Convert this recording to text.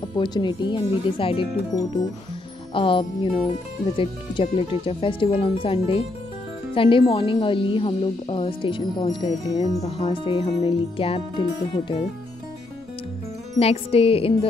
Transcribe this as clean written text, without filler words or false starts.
Opportunity and we decided to go to visit Jaipur Literature Festival on Sunday. Sunday morning early हम लोग station पहुंच गए थे and वहाँ से हमने ली cab till the hotel. Next day in the